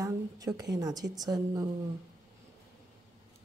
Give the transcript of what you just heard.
就可以拿去蒸喽。